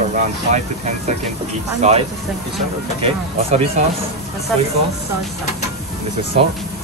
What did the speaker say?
Around 5 to 10 seconds each side. Okay. Wasabi sauce, soy sauce. This is salt.